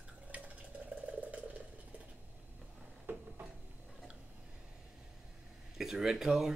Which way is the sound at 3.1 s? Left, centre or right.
Right.